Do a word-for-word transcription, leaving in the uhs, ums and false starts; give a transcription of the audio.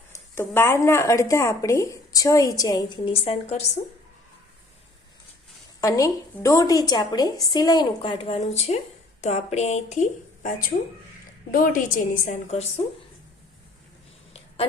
તો બારના અડધા આપણે છ ઇંચે અહીંથી નિશાન કરશું અને દોઢ ઇંચ આપણે સિલાઈનું કાઢવાનું છે, તો આપણે અહીંથી પાછું દોઢ ઇંચે નિશાન કરશું. અને